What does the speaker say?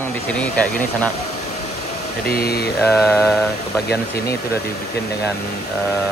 Di sini kayak gini sana. Jadi ke bagian sini itu udah dibikin dengan.